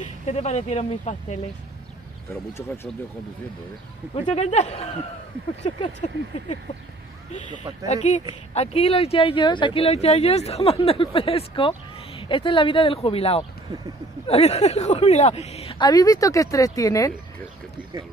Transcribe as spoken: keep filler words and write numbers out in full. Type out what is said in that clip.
¿Qué te parecieron mis pasteles? Pero mucho cachondeo conduciendo, ¿eh? Mucho cachondeo. Mucho cachondeo. Los pasteles. Aquí, aquí los yayos, aquí los yayos tomando el fresco. Esta es la vida del jubilado. La vida del jubilado. ¿Habéis visto qué estrés tienen? ¿Qué, qué pinta?